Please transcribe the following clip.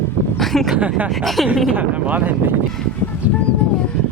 뭐 하나 했네.